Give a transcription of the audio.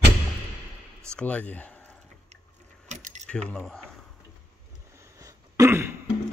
Складе пилного.